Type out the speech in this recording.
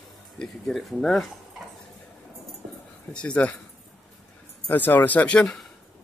You could get it from there. This is the hotel reception.